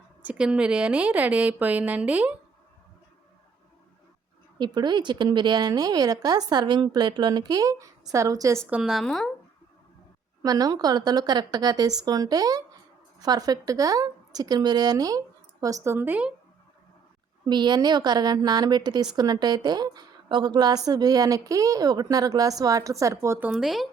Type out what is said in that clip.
Chicken biryani ready అయిపోయిందండి. ఇప్పుడు ఈ చికెన్ బిర్యానీని వేరొక సర్వింగ్ ప్లేట్లోనికి సర్వ్ చేసుకుందాము. మనం కొలతలు కరెక్ట్గా తీసుకుంటే పర్ఫెక్ట్గా చికెన్ బిర్యానీ వస్తుంది. బియ్యాన్ని ఒక అరగంట నానబెట్టి తీసుకున్నట్టయితే ఒక గ్లాసు బియ్యానికి 1.5 గ్లాసు వాటర్ సరిపోతుంది.